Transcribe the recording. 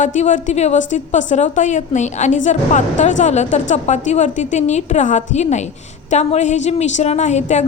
चपातीवरती व्यवस्थित पसरवता येत नाही आणि जर पातळ झालं तर चपातीवरती ते नीट राहतही नाही. त्यामुळे हे जे मिश्रण आहे ते.